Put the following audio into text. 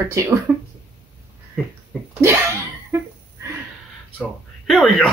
Two. So here we go.